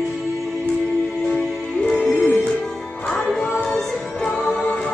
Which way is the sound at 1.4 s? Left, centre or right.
Centre.